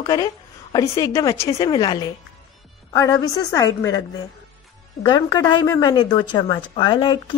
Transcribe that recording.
करें और इसे एकदम अच्छे से मिला लें और अब इसे साइड में रख दें। गर्म कढ़ाई में मैंने 2 चम्मच ऑयल ऐड किया।